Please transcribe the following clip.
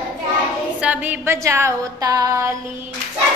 सभी बजाओ ताली।